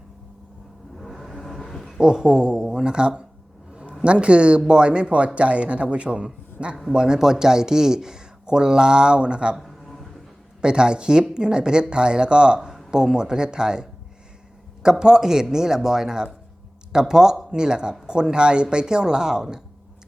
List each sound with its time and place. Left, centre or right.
0.9 s vehicle: centre
2.0 s a man's voice: centre
6.9 s speech: centre
9.6 s a sound: centre
10.6 s speech: right